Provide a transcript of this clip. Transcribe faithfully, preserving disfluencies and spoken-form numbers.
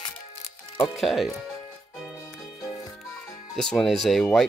Okay. This one is a white.